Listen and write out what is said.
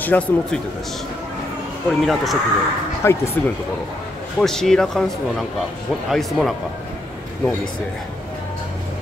しらすもついてたし、これ港食堂入ってすぐのところ。これシーラカンスのなんかアイスモナカのお店。